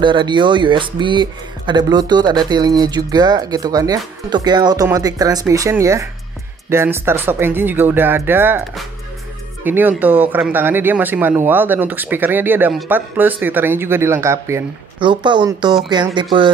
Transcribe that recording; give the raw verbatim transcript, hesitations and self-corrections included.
Ada radio, U S B, ada Bluetooth, ada T-linknya juga gitu kan ya. Untuk yang automatic transmission ya, dan start stop engine juga udah ada. Ini untuk rem tangannya dia masih manual, dan untuk speakernya dia ada empat plus tweeternya juga dilengkapin. Lupa untuk yang tipe.